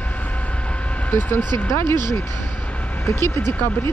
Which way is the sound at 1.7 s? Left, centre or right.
Left.